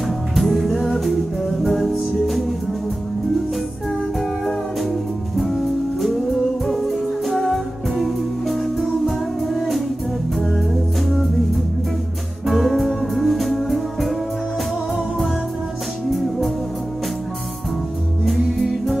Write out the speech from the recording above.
ひなびた街の草刈り、公園の前に佇み、幸福の私を。